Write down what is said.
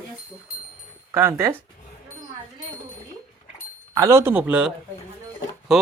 काय म्हणतेस? आलो होतो मोपलं. हो.